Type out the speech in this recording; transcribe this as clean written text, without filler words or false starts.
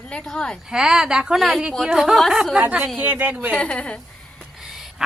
Cutlet হয়? হ্যাঁ, দেখো না আজকে কি আজকে খেয়ে দেখবে।